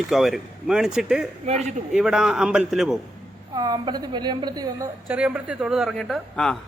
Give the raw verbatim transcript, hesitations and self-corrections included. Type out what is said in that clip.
അവർ മേണിച്ചിട്ട് മേടിച്ചിട്ട് പോകും. ഇവിടെ അമ്പലത്തിൽ പോകും. ആ അമ്പലത്തിൽ, വലിയ അമ്പലത്തിൽ വന്ന് ചെറിയ അമ്പലത്തിൽ തൊഴുതിറങ്ങിയിട്ട്. ആ.